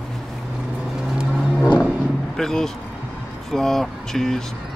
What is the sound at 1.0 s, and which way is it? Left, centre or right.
Vehicle, centre.